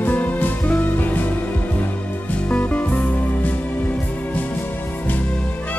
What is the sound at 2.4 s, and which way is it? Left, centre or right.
Music, left.